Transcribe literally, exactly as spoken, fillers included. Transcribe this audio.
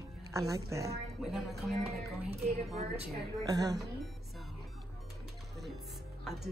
I like that. Whenever I come in, I go ahead and get a barber chair. Uh-huh. So, but it's, I do.